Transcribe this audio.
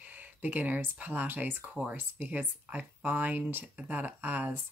beginner's Pilates course, because I find that as